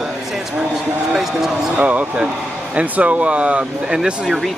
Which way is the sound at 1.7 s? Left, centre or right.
Right.